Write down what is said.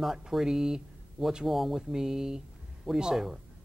Not pretty. What's wrong with me? What do you say to her?